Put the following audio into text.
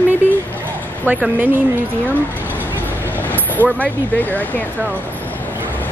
Maybe? Like a mini museum? Or it might be bigger, I can't tell.